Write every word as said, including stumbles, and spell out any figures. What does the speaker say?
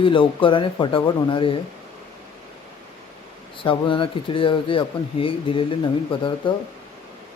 लवकर आणि फटाफट होणारी आहे. साबुदाणा खिचडीऐवजी आपण हे दिलेले नवीन पदार्थ.